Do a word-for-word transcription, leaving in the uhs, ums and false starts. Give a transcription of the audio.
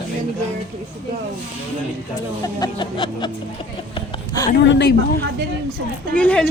Ano na name mo? Wilhelm.